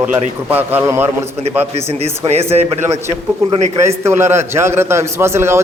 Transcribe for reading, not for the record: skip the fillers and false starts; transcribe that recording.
ఈ కృపాకాలంలో మారు మనసు పొంది బాప్తీసం తీసుకుని యేసయ్య బిడ్డలను చెప్పుకుంటూ నీ క్రైస్తవులారా జాగ్రత్త, విశ్వాసాలు కావచ్చు.